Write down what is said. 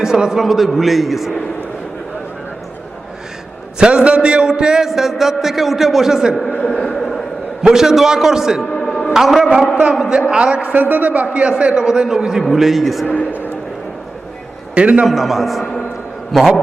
সাল্লাল্লাহু আলাইহি ওয়াসাল্লাম বোধহয় ভুলেই গেছে। সেজদা দিয়ে উঠে, সেজদার থেকে উঠে বসেছেন, বসে দোয়া করছেন। আমরা ভাবতাম যে আর এক সেজদাতে বাকি আছে, এটা বোধহয় নবীজি ভুলেই গেছে। এর নাম নামাজ।